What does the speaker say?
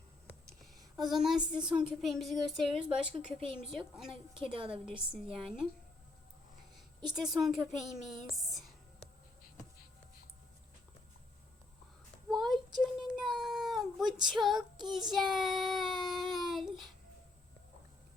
O zaman size son köpeğimizi gösteriyoruz. Başka köpeğimiz yok. Ona kedi alabilirsiniz yani. İşte son köpeğimiz. Vay canına. Bu çok güzel.